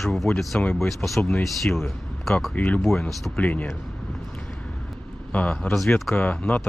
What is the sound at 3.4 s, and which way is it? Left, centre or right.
Speech, left.